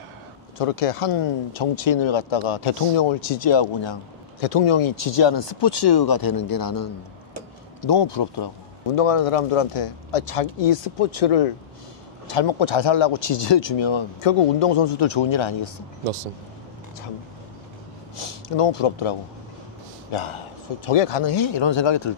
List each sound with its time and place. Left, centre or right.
0.6 s speech: left
8.9 s speech: left
18.1 s speech: left